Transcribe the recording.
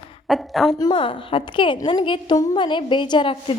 ಅಮ್ಮ, ಅದಕ್ಕೆ ನನಗೆ ತುಂಬಾ ಬೇಜಾರಾಗ್ತಿದೆ.